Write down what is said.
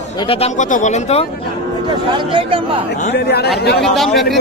এটার দাম কত বলেন তো? আর বিক্রির দাম? বিক্রির।